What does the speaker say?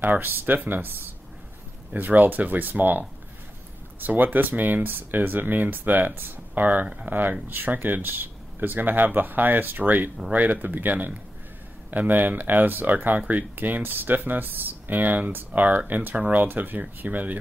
Our stiffness is relatively small. So what this means is it means that our shrinkage is going to have the highest rate right at the beginning. And then as our concrete gains stiffness and our internal relative humidity